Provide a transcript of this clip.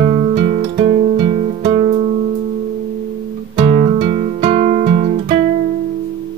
(no speech)